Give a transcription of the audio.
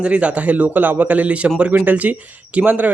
मांजरी जात आहे. लोकल आवक आलेली 100 क्विंटलची. किमान दर.